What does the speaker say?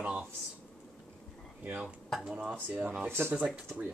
One-offs. You know? One-offs, yeah. One-offs. Except there's like three.